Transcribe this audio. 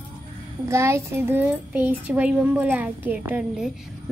Guys, ഇത് paste പരുവം പോലെ ആക്കിയിട്ടുണ്ട്.